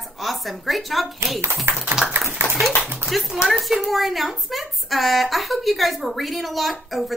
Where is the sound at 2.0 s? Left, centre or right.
Centre.